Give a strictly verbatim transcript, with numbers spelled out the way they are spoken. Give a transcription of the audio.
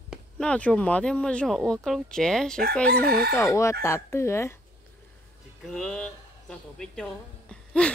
Nó chùa mỏ thế mà rõ ô cái lúc trẻ sẽ quay lưng cái ô tả tư ấy. Chỉ cứ cho tổ biết cho.